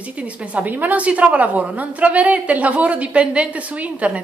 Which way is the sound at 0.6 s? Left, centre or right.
Right.